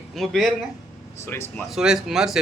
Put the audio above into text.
உங்கள் பேருங்க? சுரேஷ்குமார். சுரேஷ்குமார்.